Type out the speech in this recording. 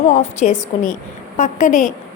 Of చేసుకుని పక్కనే.